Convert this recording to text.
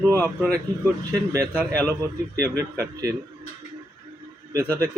আপনারা কি করছেন, ব্যথার অ্যালোপ্যাথিক ট্যাবলেট খাচ্ছেন, ব্যথাটাকে।